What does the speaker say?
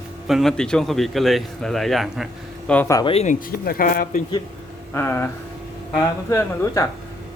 มันติดช่วงโควิดก็เลยหลาย ๆ อย่างฮะก็ฝากไว้อีกหนึ่งคลิปนะครับ เป็นคลิป พาเพื่อนๆมารู้จัก